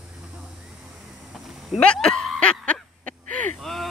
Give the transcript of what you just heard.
Ba?